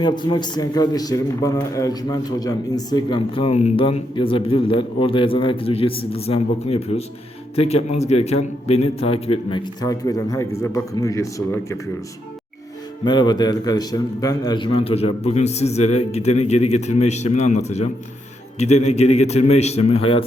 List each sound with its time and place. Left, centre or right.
0.0 s a man's voice: centre
13.1 s a man's voice: centre